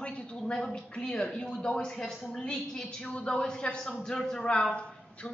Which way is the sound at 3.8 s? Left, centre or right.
Centre.